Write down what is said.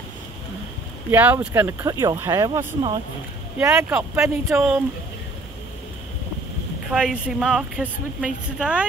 Yeah, I was going to cut your hair, wasn't I? Yeah, got Benidorm Crazy Marcus with me today.